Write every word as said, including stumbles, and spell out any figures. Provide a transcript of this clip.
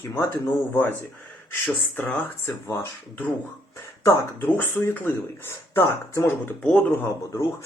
Мати на увазі, що страх — це ваш друг. Так, друг суетливий. Так, це може бути подруга або друг.